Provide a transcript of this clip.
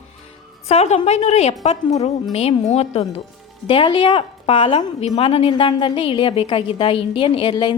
1973 ಮೇ 31 ದೆಹಲಿಯ ಪಾಲಂ ವಿಮಾನ ನಿಲ್ದಾಣದಲ್ಲಿ ಇಳಿಯಬೇಕಾಗಿದ್ದ ಇಂಡಿಯನ್ ಏರ್ಲೈನ್ಸ್.